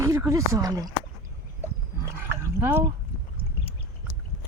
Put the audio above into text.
করে চলে। আর আমরাও।